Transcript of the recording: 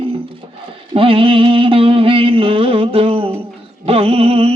విందు వినోదం.